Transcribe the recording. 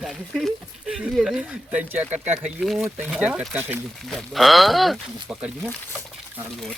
કેવી હતી? ત્રણ ચાર કટકા ખાઈ ગયું, ત્રણ ચાર કટકા ખાઈ ગયું. પકડજો હો. સારું.